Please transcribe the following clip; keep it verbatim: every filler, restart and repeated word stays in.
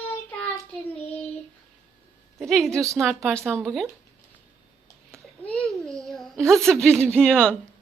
Tatili. Nereye gidiyorsun Alpar sen bugün? Bilmiyorum. Nasıl bilmiyorsun?